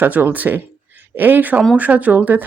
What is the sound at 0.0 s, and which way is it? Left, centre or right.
Speech, right.